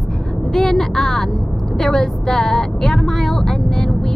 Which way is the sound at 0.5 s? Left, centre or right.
Centre.